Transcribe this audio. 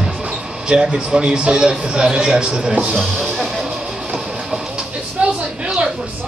Jack, it's funny you say that because that is actually the next song. It smells like Miller for some.